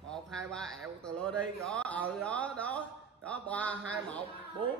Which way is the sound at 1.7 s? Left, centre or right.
Centre.